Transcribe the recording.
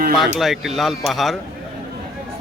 পাগলা একটি লাল পাহাড়।